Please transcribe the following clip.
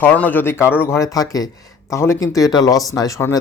স্বর্ণ যদি কারোর ঘরে থাকে তাহলে কিন্তু এটা লস নাই, স্বর্ণের।